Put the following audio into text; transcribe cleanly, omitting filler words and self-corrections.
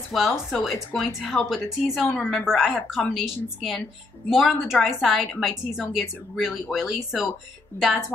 As well, so it's going to help with the T-zone. Remember, I have combination skin, more on the dry side. My T-zone gets really oily, so that's why.